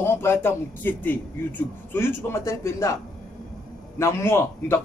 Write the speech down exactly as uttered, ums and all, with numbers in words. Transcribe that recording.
Corrompre ata mokie te YouTube. So YouTube yango atali mpenza na mois moto.